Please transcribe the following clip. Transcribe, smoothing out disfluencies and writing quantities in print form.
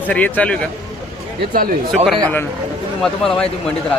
Sir, हे चालू आहे का? हे चालू आहे. सुपर मालाला. तुम्हाला माहिती, मंडीत राहता.